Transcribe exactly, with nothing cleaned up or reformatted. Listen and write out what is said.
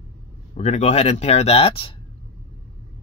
We're gonna go ahead and pair that.